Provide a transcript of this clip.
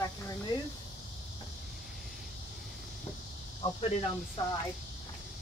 I can remove. I'll put it on the side.